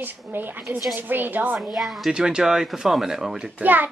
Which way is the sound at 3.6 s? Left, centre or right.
Right.